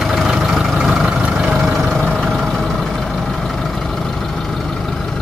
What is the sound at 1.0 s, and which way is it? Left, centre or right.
Vehicle, right.